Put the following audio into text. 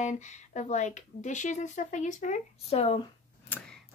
Of like dishes and stuff I use for her. So.